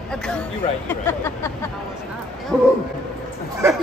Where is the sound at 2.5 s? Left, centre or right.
Centre.